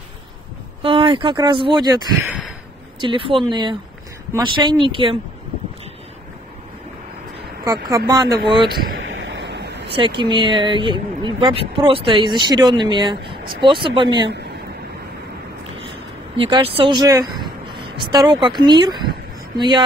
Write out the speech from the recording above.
Ай, как разводят телефонные мошенники, как обманывают всякими вообще просто изощренными способами. Мне кажется, уже старо как мир, но я